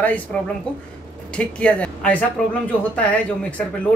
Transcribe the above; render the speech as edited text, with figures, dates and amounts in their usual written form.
इस प्रॉब्लम को ठीक किया जाए। ऐसा प्रॉब्लम जो होता है, जो मिक्सर पे लोड।